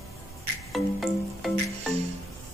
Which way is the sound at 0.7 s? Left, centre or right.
Centre.